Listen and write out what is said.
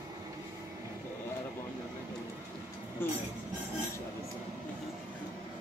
Arabamın yanına geliyor.